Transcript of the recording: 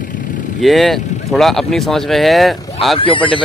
ये थोड़ा अपनी सोच पे है, आपके ऊपर डिपेंड।